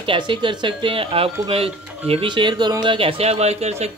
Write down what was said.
कैसे कर सकते हैं, आपको मैं ये भी शेयर करूँगा कैसे आप वॉश कर सकते।